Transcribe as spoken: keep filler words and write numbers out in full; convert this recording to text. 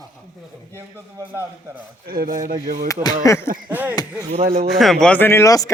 Game তো তোমার না তারা। এটা এটা গেম হইতো না, বুড়াইলে বুড়াইলে। বসেনি লস।